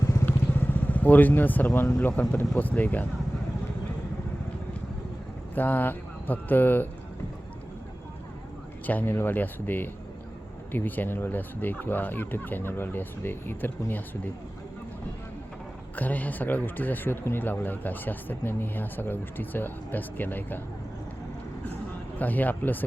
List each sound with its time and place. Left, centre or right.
0.0 s vehicle: left
0.3 s vehicle: left
2.6 s speech: left
5.5 s speech: left
8.9 s speech: left
16.0 s speech: left
22.2 s speech: left